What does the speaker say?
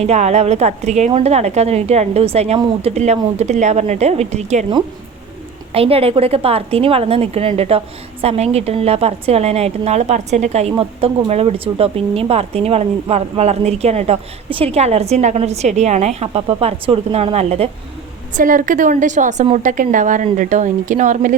അതിന്റെ ആൾ അവൾ കത്രികയും കൊണ്ട് നടക്കാൻ തുടങ്ങിയിട്ട് 2 ദിവസമായി. ഞാൻ മൂത്തിട്ടില്ല മൂത്തിട്ടില്ല പറഞ്ഞിട്ട് വിട്ടിരിക്കുകയായിരുന്നു. അതിന്റെ ഇടയിൽ കൂടെയൊക്കെ പാർത്തീനി വളർന്ന് നിൽക്കുന്നുണ്ട് കേട്ടോ. സമയം കിട്ടണില്ല പറിച്ച് കളയാനായിട്ട്. നാളെ പറിച്ചെന്റെ കൈ മൊത്തം കുമിള പിടിച്ചു കേട്ടോ. പിന്നെയും പാർത്തീനി വളർന്നിരിക്കുകയാണ് കേട്ടോ. ഇത് ശരിക്കും അലർജി ഉണ്ടാക്കുന്ന ഒരു ചെടിയാണേ. അപ്പം പറിച്ചു കൊടുക്കുന്നതാണ് നല്ലത്. ചിലർക്ക് ഇതുകൊണ്ട് ശ്വാസം മുട്ടൊക്കെ ഉണ്ടാവാറുണ്ട് കേട്ടോ. എനിക്ക് നോർമലി.